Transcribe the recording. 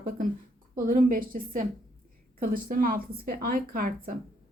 Bakın kupaların beşlisi, kılıçların altısı ve ay kartı.